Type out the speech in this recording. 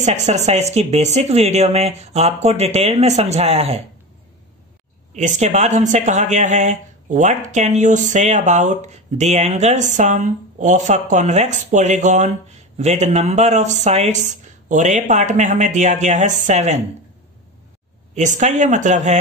इस एक्सरसाइज की basic video में आपको डिटेल में समझाया है। इसके बाद हमसे कहा गया है what can you say about the angle sum of a convex polygon with number of sides, और ए पार्ट में हमें दिया गया है 7। इसका यह मतलब है।